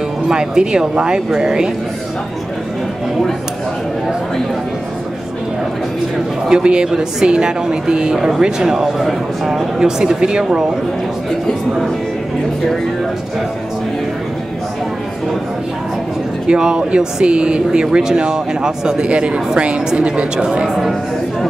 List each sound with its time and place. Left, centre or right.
0.3 s speech: centre
6.5 s speech: right
16.4 s speech: centre